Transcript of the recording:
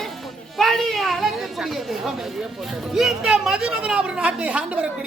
பணியை அளக்கக்கூடிய தெய்வமே, இந்த மதிமதனாபுரம் நாட்டை ஆண்டு வரக்கூடிய.